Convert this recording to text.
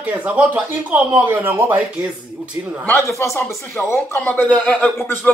Geza kodwa inkomo ke yona ngoba igezi uthini ngayo? Manje fasihambe sidla wonke amabele ubisi.